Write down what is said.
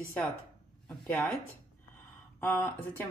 65. А затем